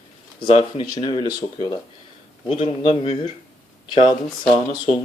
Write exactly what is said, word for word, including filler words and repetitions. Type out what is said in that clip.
Zarfın içine öyle sokuyorlar. Bu durumda mühür kağıdın sağına soluna.